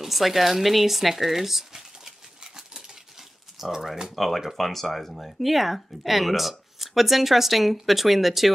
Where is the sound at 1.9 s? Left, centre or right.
Centre.